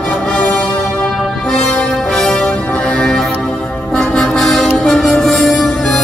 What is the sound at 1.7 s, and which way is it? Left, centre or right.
Music, centre.